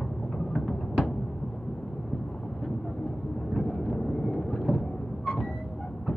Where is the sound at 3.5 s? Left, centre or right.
Centre.